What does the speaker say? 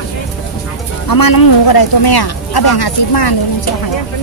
เอามานำหนูก็ได้ตัวแม่ เอาแบงค์ 50 มา หนูจะให้